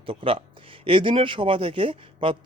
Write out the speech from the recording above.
এদিনের সভা থেকে।